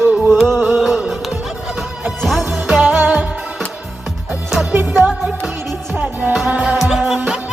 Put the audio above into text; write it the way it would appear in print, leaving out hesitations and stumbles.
자기가 어차피 떠날 길이잖아.